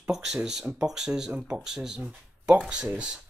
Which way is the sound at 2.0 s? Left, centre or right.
Centre.